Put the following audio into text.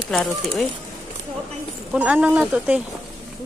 Klaro ti uy. Kung anang nato te.